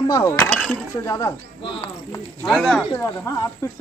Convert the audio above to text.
लंबा हो, 8 फीट से ज्यादा। 8 फीट से ज्यादा, हाँ, 8 फीट।